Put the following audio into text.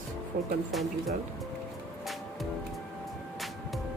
For confirmed result.